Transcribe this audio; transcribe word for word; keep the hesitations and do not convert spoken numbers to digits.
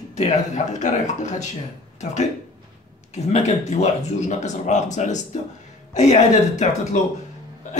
T عدد حقيقي راه يحقق هذا الشيء هذا، متفقين؟ كيف ما كان t واحد، زوج، ناقص أربعة، خمسة على ستة، أي عدد تعطيت له.